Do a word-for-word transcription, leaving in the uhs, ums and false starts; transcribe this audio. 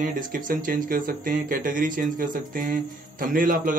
हैं, description change कर सकते हैं, कैटेगरी चेंज कर सकते हैं, थंबनेल आप लगा।